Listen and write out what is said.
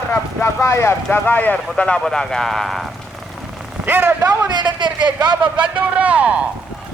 சகாயர் முதலாவதாக. இரண்டாவது இடத்திற்கு காம கல்லூரா.